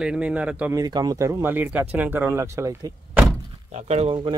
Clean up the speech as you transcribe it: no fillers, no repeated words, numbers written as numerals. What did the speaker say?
8.5 9కి అమ్ముతారు. మళ్ళీ ఇక్కడికి వచ్చినాక 2 లక్షలు అవుతాయి. అక్కడ కొనుక్కునే.